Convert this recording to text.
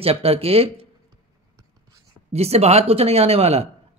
Chapter के, जिससे बाहर कुछ नहीं आने वाला।